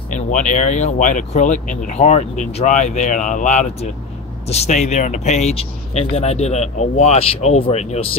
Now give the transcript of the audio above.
in one area, white acrylic, and it hardened and dried there, and I allowed it to stay there on the page. And then I did a wash over it, and you'll see.